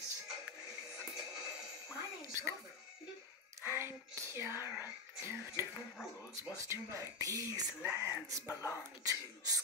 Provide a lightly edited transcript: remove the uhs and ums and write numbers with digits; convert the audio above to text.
My name's Kovu. I'm Kiara. Two different worlds must unite. These lands belong to.